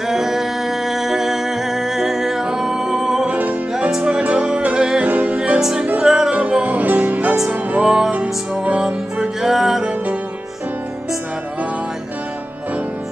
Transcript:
Oh, that's why, darling, it's incredible that someone so unforgettable thinks that I am.